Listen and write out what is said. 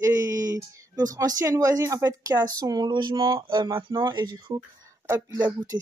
Et notre ancienne voisine, en fait, qui a son logement maintenant. Et du coup, hop, il a goûté.